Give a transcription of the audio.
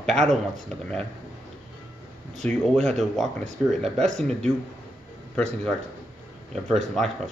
Battle one another, man. So you always have to walk in the Spirit. And the best thing to do, personally, is like, you know, first in my experience,